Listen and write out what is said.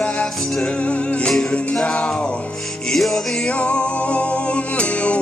After, here and now, you're the only.